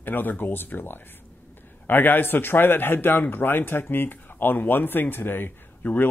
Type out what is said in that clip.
and other goals of your life. All right, guys, so try that head down grind technique on one thing today. You'll realize